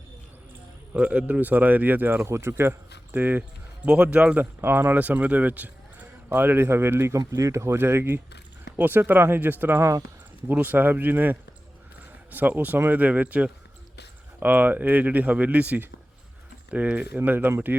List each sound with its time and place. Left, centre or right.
0.9 s speech: right
3.8 s speech: centre
4.4 s speech: right
7.3 s speech: right